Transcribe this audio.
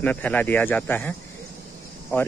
में फैला दिया जाता है। और।